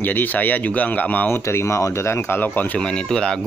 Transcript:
Jadi saya juga nggak mau terima orderan kalau konsumen itu ragu.